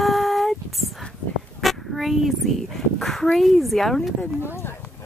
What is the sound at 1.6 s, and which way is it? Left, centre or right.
Speech, centre.